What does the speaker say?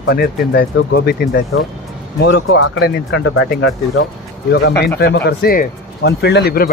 ಪನ್ನೀರ್ ತಿಂದಾಯ್ತು, ಗೋಬಿ ತಿಂದಾಯ್ತು, ಮೂರಕ್ಕೂ ಆ ಕಡೆ ನಿಂತ್ಕೊಂಡು ಬ್ಯಾಟಿಂಗ್ ಆಡ್ತಿದ್ರು. ಇವಾಗ ಮೇನ್ ಫ್ರೇಮ್ ಕರೆಸಿ ಒಂದು ಫೀಲ್ಡಲ್ಲಿ ಇಬ್ಬರು.